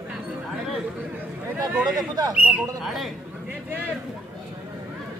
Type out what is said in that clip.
ଗୋଡ଼ ଦେଖୁତା, ଗୋଡ଼।